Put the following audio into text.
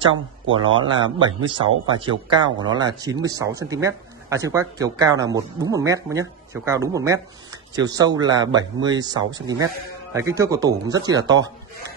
Trong của nó là 76 và chiều cao của nó là 96 cm. À, trên các chiều cao là đúng 1 mét nhé, chiều cao đúng 1 mét, chiều sâu là 76 cm. Đấy, kích thước của tủ cũng rất chi là to.